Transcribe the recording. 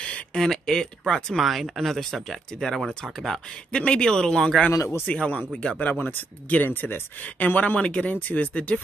And it brought to mind another subject that I want to talk about that may be a little longer. I don't know. We'll see how long we go, but I want to get into this. And what I want to get into is the difference.